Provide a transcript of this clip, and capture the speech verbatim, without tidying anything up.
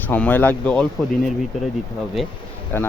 সময় লাগবে, অল্প দিনের ভিতরে দিতে হবে। কারণ।